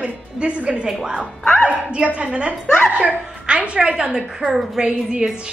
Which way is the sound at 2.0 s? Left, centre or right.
Right.